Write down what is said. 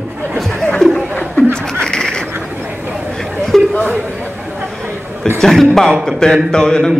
ទៅចាញ់បោកកតែនតូចហ្នឹង។